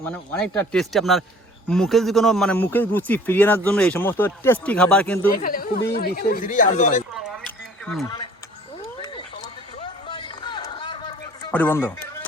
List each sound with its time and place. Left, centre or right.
0.0 s speech: centre
5.4 s speech: left
7.1 s a sound: centre
7.9 s speech: centre
8.8 s cat: centre
9.8 s a sound: centre